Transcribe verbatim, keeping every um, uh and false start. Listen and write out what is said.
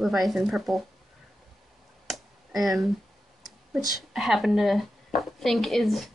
Leviathan Purple, um, which I happen to think is